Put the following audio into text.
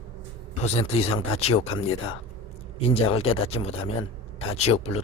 퍼센트 이상 다 지옥 갑니다. 인작을 깨닫지 못하면 다 지옥불로.